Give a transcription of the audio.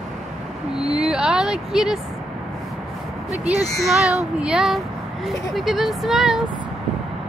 You are the cutest. Look at your smile. Yeah. Look at them smiles.